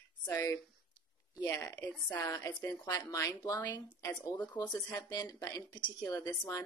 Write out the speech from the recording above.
So yeah, it's been quite mind-blowing, as all the courses have been, but in particular this one.